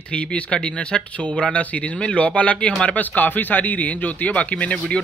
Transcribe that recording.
3 piece का dinner set सोवराना series में। लोपाला की हमारे पास काफी सारी रेंज होती है, बाकी मैंने वीडियो